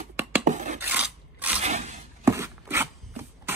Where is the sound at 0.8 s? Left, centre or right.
Centre.